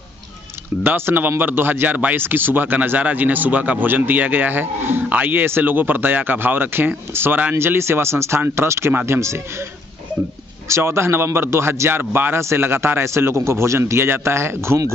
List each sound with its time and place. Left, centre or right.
0.8 s a man's voice: right
10.7 s a man's voice: right